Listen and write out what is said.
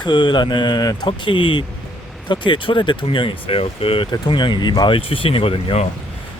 라는 터키의 초대 대통령이 있어요. 그 대통령이 이 마을 출신이거든요.